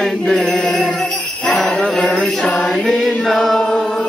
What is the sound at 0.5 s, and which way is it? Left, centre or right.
Jingle bell, centre.